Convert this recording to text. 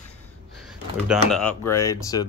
We've done the upgrade to